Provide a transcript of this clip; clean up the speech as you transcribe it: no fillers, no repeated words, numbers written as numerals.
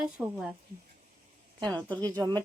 শোবো এখন। কেন, তোর কি জন্মের?